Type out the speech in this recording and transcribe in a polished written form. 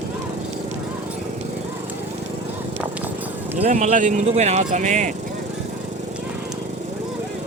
నువ్వే మళ్ళీ అది ముందుకు పోయినావా స్వామి?